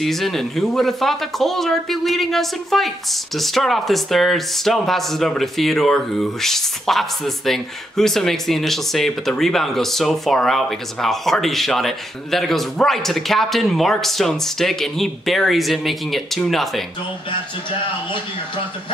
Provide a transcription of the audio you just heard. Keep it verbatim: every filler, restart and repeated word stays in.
Season, and who would have thought that Colzar would be leading us in fights? To start off this third, Stone passes it over to Theodore, who slaps this thing. Husso makes the initial save, but the rebound goes so far out because of how hard he shot it that it goes right to the captain, Mark Stone's stick, and he buries it, making it two nothing. Stone bats it down, looking across the